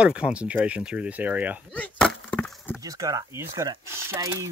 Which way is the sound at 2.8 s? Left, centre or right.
Centre.